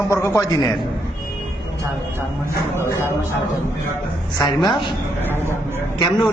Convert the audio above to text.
সম্পর্ক কয়দিনের? 4 মাস, 4 মাস, 4.5 মাস। 4 মাস? 4.5 মাস। কেমনে?